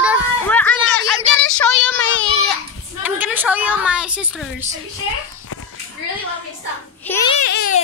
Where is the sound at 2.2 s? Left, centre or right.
Centre.